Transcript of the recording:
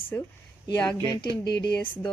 ఈ Augmentin DDS.